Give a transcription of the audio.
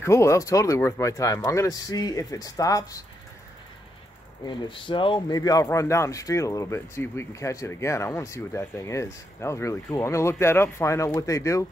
Cool, that was totally worth my time. I'm going to see if it stops. And if so, maybe I'll run down the street a little bit and see if we can catch it again. I want to see what that thing is. That was really cool. I'm going to look that up, find out what they do.